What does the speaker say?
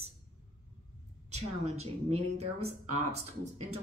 Challenging, meaning there was obstacles and